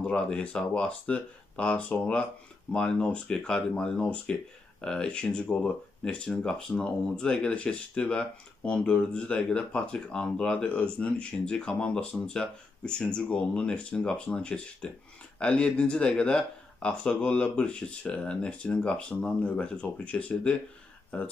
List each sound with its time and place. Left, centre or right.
0.0 s speech: left